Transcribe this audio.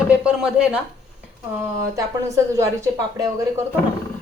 पेपरमध्ये ना ते आपण जसं ज्वारीचे पापड्या वगैरे करतो ना.